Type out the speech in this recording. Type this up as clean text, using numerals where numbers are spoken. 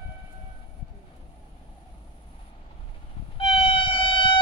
(no speech)